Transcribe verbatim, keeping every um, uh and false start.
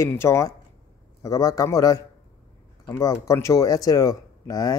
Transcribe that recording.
Mình cho ấy. Và các bác cắm vào đây, cắm vào control ét xê rờ. Đấy.